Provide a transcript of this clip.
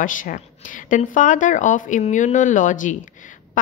है। Then father of immunology.